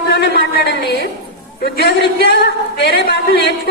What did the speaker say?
మాట్లాడండి. ఉద్యోగరీత్యా వేరే భాషలు నేర్చుకో.